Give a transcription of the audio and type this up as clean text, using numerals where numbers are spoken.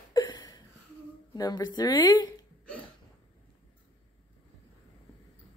Number 3.